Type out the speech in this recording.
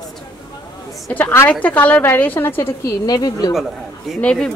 এটা আরেকটা colour variation আছে, এটা কি navy blue? Navy.